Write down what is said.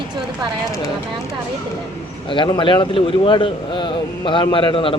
അത് പറയാറുണ്ട്. കാരണം ഞങ്ങൾക്ക് അറിയത്തില്ല. കാരണം മലയാളത്തിൽ ഒരുപാട് മഹാന്മാരായിട്ട് നടൻ.